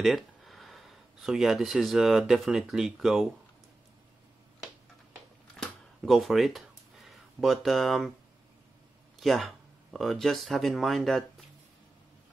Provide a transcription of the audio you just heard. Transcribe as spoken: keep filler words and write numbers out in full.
It. So yeah, this is uh, definitely go go for it. But um, yeah, uh, just have in mind that.